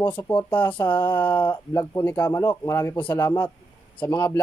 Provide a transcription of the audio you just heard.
Sumusuporta sa vlog po ni Kamanok. Marami po salamat. Sa mga